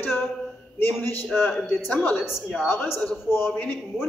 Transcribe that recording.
Nämlich im Dezember letzten Jahres, also vor wenigen Monaten.